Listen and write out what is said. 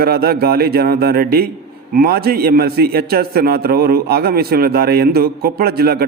ಗಾಲಿ ಜನಾರ್ದನ್ ರೆಡ್ಡಿ, ಮಾಜಿ MLC HR. Srinath ರವರು ಆಗಮಿಸಲಿದ್ದಾರೆ ಎಂದು ಕೊಪ್ಪಳ ಜಿಲ್ಲಾ.